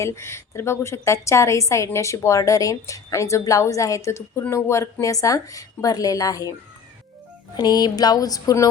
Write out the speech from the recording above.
तर बघू शकता, चारही साईडने अशी बॉर्डर आहे आणि जो ब्लाऊज आहे तो तो पूर्ण वर्कने असा भरलेला आहे आणि ब्लाऊज पूर्ण.